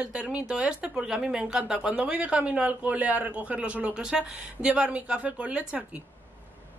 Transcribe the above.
El termito este, porque a mí me encanta cuando voy de camino al cole a recogerlos o lo que sea, llevar mi café con leche aquí.